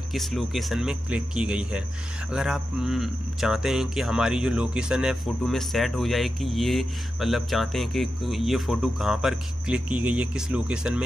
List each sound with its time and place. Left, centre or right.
0.1 s speech: centre